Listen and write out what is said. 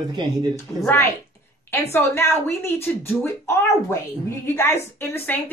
Luther King, he did it his way. And so now we need to do it our way. You guys in the same